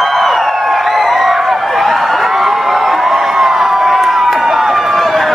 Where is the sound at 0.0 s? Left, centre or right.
Centre.